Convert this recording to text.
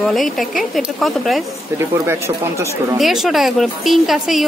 বলে এটাকে। তো এটা কত প্রাইস? এটি পড়বে 150 করে। 150 টাকা করে। পিঙ্ক আছে।